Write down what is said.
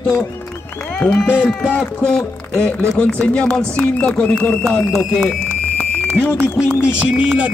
Un bel pacco e le consegniamo al sindaco, ricordando che più di 15.000.